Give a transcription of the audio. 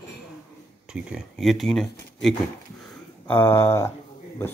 ठीक है, ये तीन है। एक मिनट, बस।